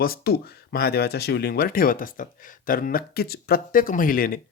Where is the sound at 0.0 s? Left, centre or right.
Left.